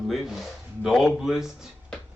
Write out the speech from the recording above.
Справедливість, доблесть.